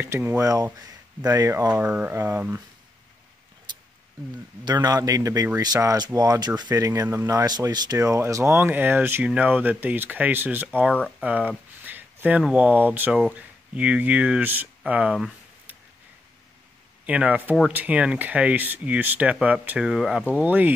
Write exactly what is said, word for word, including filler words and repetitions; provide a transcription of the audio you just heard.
Well, they are um, they're not needing to be resized. Wads are fitting in them nicely still, as long as you know that these cases are uh, thin walled. So you use um, in a four ten case, you step up to, I believe,